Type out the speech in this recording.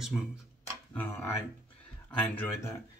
Smooth. I enjoyed that.